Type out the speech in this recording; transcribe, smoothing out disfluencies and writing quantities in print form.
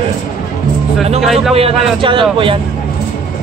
Subscribe lang po kayo dito. Channel po yan?